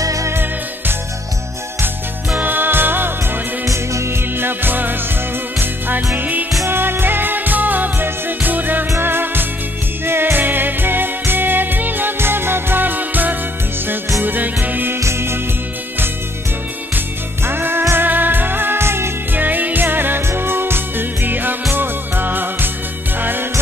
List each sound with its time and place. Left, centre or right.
0.0 s music: right
0.3 s music: right
2.3 s music: right
3.6 s music: right
4.5 s music: right
15.0 s music: right
17.5 s music: right
19.3 s music: right